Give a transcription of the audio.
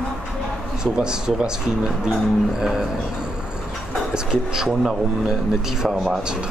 Sowas wie ein, es geht schon darum, eine tiefere Wahl zu treffen.